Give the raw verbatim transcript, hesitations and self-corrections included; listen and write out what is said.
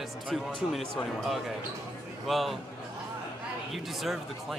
Two, two minutes twenty-one. Okay. Well, you deserve the claim.